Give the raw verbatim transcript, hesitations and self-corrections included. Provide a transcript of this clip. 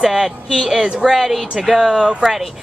Said he is ready to go, Freddy.